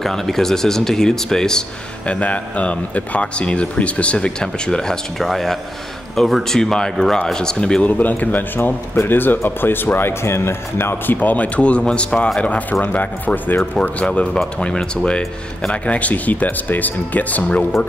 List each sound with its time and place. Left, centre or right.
0.0 s speech: centre
2.0 s a man's voice: left
5.2 s speech: centre
7.8 s speech: left
8.6 s speech: left
11.1 s a man's voice: left; by 15.0 s centre
15.7 s speech: left